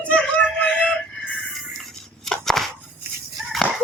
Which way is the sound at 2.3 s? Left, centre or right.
Centre.